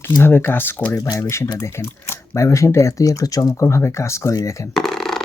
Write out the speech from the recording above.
কিভাবে কাজ করে ভাইব্রেশনটা দেখেন। ভাইব্রেশনটা এতই একটা চমৎকারভাবে কাজ করে দেখেন।